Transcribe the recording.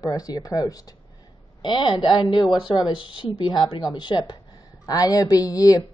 As he approached. And I knew what sort of mischief be happening on the ship. I knew it'd be you.